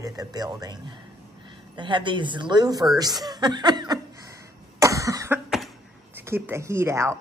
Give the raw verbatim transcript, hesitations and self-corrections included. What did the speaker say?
The building. They have these louvers to keep the heat out.